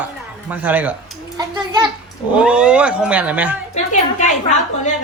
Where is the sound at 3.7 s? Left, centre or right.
Left.